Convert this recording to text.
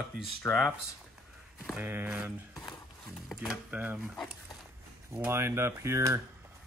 These straps and get them lined up here.